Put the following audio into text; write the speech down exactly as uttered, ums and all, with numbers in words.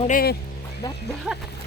เด้ แบตเบิด.